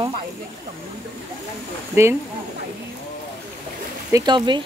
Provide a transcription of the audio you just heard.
Din? Ikaw, be?